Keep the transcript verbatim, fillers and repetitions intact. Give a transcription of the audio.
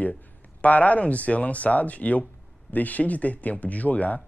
Pararam de ser lançados e eu deixei de ter tempo de jogar.